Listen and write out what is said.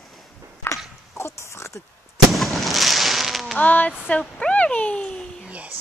Godverdomme. Oh, it's so pretty. Yes.